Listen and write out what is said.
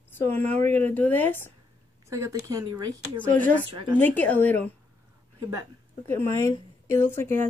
So now we're gonna do this. So I got the candy right here. So just lick it a little. Okay, bet. Look at mine. It looks like it has.